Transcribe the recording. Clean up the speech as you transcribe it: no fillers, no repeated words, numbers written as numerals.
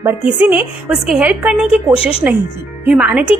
पर किसी ने उसकी हेल्प करने की कोशिश नहीं की। ह्यूमैनिटी।